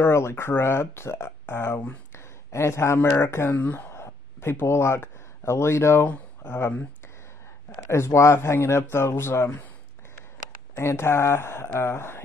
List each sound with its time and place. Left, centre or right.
0.1 s speech: left
3.3 s speech: left
3.5 s speech: left
3.9 s a sound: left
5.0 s speech: left
6.0 s speech: left
7.9 s speech: left
10.8 s speech: left